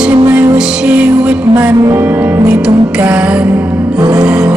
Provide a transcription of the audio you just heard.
ใช่ไหมว่าชีวิตมันไม่ต้องการแล